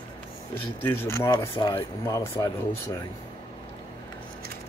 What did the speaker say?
These are modified. I modified the whole thing.